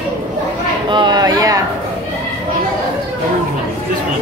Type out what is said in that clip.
Oh, yeah. Orange one. This one.